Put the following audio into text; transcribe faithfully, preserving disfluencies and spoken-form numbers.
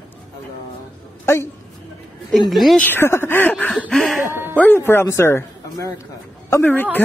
Hello. Ay, English? Where are you from, sir? America. America.